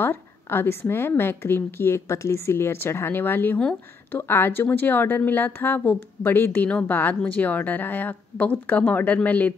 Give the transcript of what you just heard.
और अब इसमें मैं क्रीम की एक पतली सी लेयर चढ़ाने वाली हूँ। तो आज जो मुझे ऑर्डर मिला था वो बड़े दिनों बाद मुझे ऑर्डर आया, बहुत कम ऑर्डर मैं लेती।